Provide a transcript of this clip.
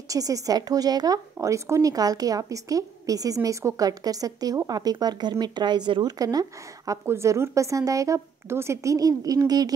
अच्छे से सेट हो जाएगा और इसको निकाल के आप इसके पीसेस में इसको कट कर सकते हो। आप एक बार घर में ट्राई ज़रूर करना, आपको ज़रूर पसंद आएगा। 2 से 3 इंग्रेडिएंट।